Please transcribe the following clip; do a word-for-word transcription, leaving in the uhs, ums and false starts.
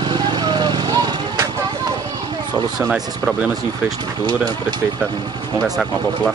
Solucionar esses problemas de infraestrutura, o prefeito está vindo conversar com a população.